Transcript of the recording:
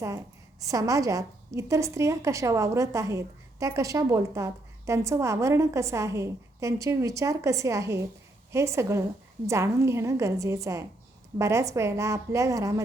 आहे. समाजात इतर स्त्रिया कशा वावरत आहेत, त्या कशा बोलतात, त्यांचं वावरणं कसं आहे, त्यांचे विचार कसे आहेत, हे सगळं जाणून घेणं गरजेचं आहे. बऱ्याच वेळेला आपल्या घरामध्ये.